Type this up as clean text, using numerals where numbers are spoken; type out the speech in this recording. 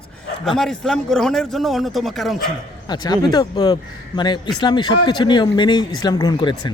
আমার ইসলাম গ্রহণের জন্য অন্যতম কারণ ছিল। আচ্ছা, আপনি তো মানে ইসলামী সব কিছু নিয়ম মেনেই ইসলাম গ্রহণ করেছেন।